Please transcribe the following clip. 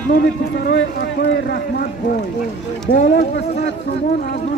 Номи писарои акои Раҳматбой. Болош ба 100 сомон аз.